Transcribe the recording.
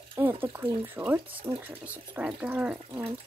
The Queen Shorts. Make sure to subscribe to her and